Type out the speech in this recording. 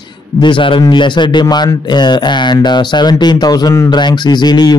These are in lesser demand, and 17,000 ranks easily you